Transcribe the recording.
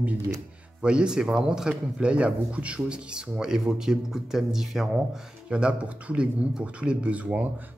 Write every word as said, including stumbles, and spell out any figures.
Vous voyez, c'est vraiment très complet, il y a beaucoup de choses qui sont évoquées, beaucoup de thèmes différents. Il y en a pour tous les goûts, pour tous les besoins.